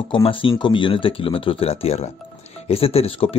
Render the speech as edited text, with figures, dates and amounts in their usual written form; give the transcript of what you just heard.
1,5 millones de kilómetros de la Tierra. Este telescopio